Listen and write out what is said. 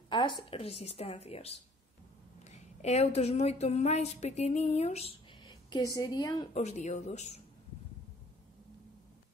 as resistencias. E outros moito máis pequeniños que serían os diodos.